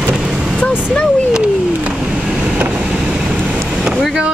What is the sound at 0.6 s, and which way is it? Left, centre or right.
Vehicle, centre.